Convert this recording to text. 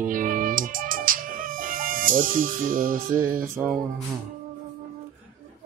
What you feeling sitting somewhere?